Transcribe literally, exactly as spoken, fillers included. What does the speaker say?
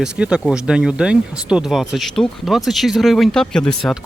Також день у день сто двадцять штук, двадцять шість гривень та п'ятдесят.